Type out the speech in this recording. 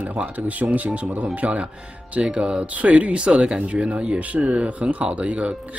的话，这个胸型什么都很漂亮，这个翠绿色的感觉呢，也是很好的一个。